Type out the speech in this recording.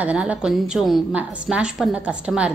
அதனால் கொஞ்சம் ஸ்மாஷ் பண்ண கஷ்டமாக.